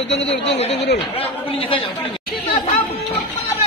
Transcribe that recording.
Tunggu dulu, tunggu, tunggu dulu. Kita sambut.